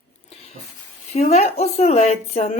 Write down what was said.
Філе оселедця.